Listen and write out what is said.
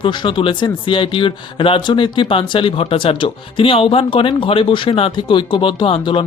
প্রশ্ন তুলেছেন সিআইটিইউর রাজ্য নেত্রী পাঞ্চালী ভট্টাচার্য। তিনি আহ্বান করেন, ঘরে বসে না থেকে ঐক্যবদ্ধ আন্দোলন।